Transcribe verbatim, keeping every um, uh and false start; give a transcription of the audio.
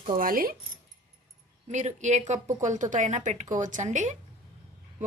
కోవాలి. మీరు ఏ కప్పు కొలతతో అయినా పెట్టుకోవచ్చండి.